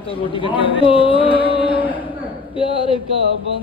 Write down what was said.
तो रोटी कट्टे प्यार का।